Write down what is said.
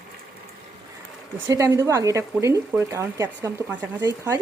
তো সেটা আমি দেবো। আগে এটা করে নিই, করে কারণ ক্যাপসিকাম তো কাঁচা কাঁচাই খাওয়া যায়।